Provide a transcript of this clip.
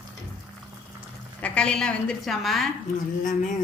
தக்காளியெல்லாம் வெந்துருச்சாம்மா? எல்லாமே.